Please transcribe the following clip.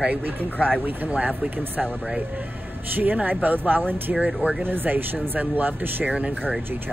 Pray, we can cry, we can laugh, we can celebrate. She and I both volunteer at organizations and love to share and encourage each other.